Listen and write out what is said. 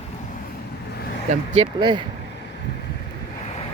จำเจ็บเลย